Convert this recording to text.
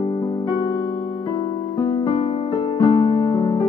(no speech)